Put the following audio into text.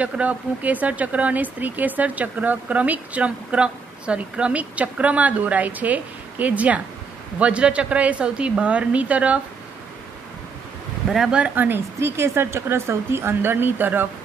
ચક્ર, પુંકેસર ચક્ર અને સ્ત્રીકેસર ચક્ર ક્રમિક ચક્રમાં દોરાય છે, કે જ્યાં વજ્રચક્ર એ સૌથી બહારની તરફ, બરાબર, અને સ્ત્રીકેસર ચક્ર સૌથી અંદરની તરફ.